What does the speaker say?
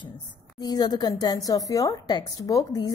These are the contents of your textbook. These